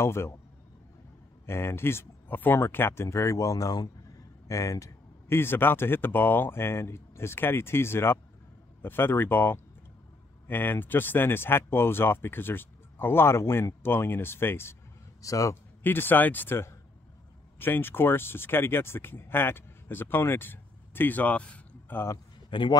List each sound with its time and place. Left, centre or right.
0.0 s speech: left
1.4 s speech: left
4.5 s speech: left
5.3 s speech: left
15.2 s speech: left
15.8 s speech: left